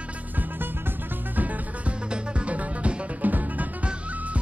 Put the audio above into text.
(no speech)